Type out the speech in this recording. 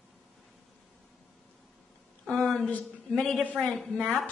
There's many different maps.